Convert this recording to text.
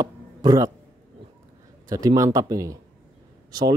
Berat. Jadi mantap ini. Solid.